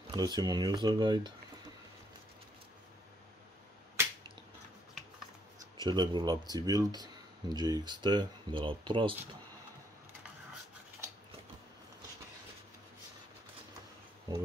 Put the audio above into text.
Găsim un user guide, celebrul Abțibild GXT de la Trust.